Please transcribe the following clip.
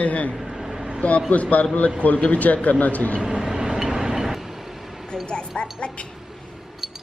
हैं तो आपको स्पार्क प्लग खोल के भी चेक करना चाहिए। खुल जा स्पार्क प्लग।